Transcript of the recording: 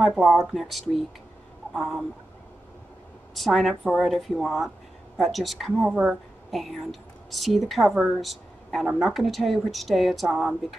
My blog next week. Sign up for it if you want, but just come over and see the covers. And I'm not going to tell you which day it's on because